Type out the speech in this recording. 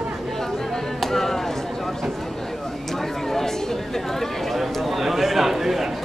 Maybe not. Maybe not.